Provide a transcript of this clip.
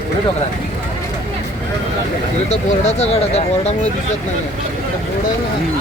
इकडे तर बोर्डाचा गड आहे, त्या बोर्डामुळे दिसत नाही. बोर्ड आहे ना.